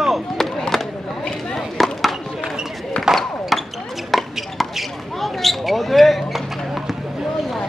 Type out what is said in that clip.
Hold it.